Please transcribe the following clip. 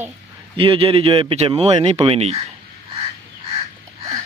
ایہو جیڑھی جو ہے پچھے منہ نہیں پویندی۔